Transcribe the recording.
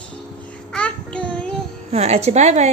हाँ, अच्छा, bye bye.